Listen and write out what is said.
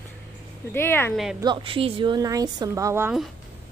Today I'm at Block 309 Sembawang.